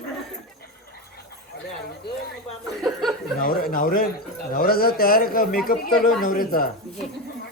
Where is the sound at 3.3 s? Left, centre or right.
Left.